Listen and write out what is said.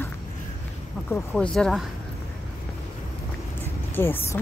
Вокруг озера. Такие.